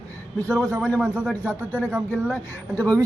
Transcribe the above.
मी सर्वसामान्य माणसासाठी सातत्याने काम केलेलं आहे आणि ते भविष्य.